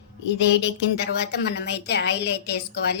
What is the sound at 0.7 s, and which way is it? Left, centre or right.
A woman's voice, left.